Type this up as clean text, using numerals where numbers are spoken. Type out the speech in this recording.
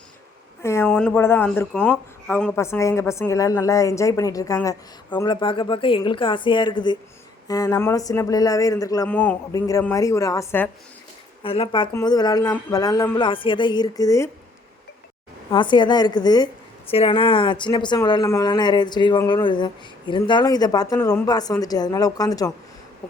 ஒன்று போல் தான் வந்திருக்கோம். அவங்க பசங்க, எங்கள் பசங்க எல்லோரும் நல்லா என்ஜாய் பண்ணிகிட்ருக்காங்க. அவங்கள பார்க்க பார்க்க எங்களுக்கும் ஆசையாக இருக்குது, நம்மளும் சின்ன பிள்ளைகளாவே இருந்திருக்கலாமோ அப்படிங்கிற மாதிரி ஒரு ஆசை. அதெல்லாம் பார்க்கும்போது விளாட்லாம் விளாட்லாம் போல் ஆசையாக தான் இருக்குது, ஆசையாக தான் இருக்குது. சரி, ஆனால் சின்ன பசங்க விளாட நம்ம விளாட்னா யாராவது எதுவும் சொல்லிடுவாங்களோன்னு ஒரு இது இருந்தாலும் இதை பார்த்தோன்னே ரொம்ப ஆசை வந்துட்டு, அதனால உட்காந்துட்டோம்.